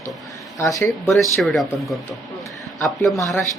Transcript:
असे बरेचसे व्हिडिओ आपण करतो. आपलं महाराष्ट्र.